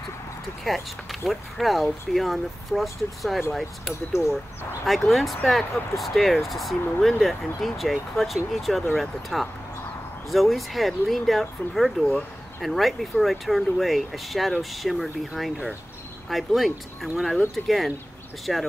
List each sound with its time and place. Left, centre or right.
0.7 s speech: centre
4.2 s speech: left
4.8 s speech: centre